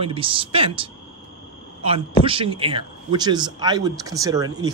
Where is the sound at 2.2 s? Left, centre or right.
Centre.